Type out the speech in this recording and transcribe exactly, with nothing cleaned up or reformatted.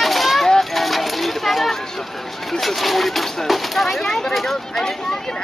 That and uh, we need to balance this sucker. This is forty percent. But I don't. I didn't think it.